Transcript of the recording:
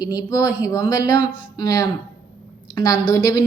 ഇനിയിപ്പോൾ ഇവൻ വല്ലതും നന്ദുവിന്റെ.